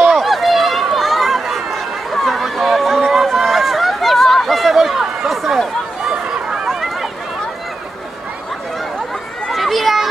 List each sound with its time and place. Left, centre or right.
0.1 s run: centre
3.3 s chatter: centre
6.2 s run: centre
6.7 s a sound: centre
8.7 s chatter: centre